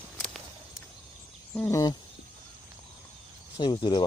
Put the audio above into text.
ใส่ไปสิเลยวะ